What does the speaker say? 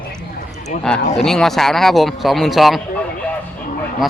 ตัวนี้งัวสาวนะครับผม22,000งัว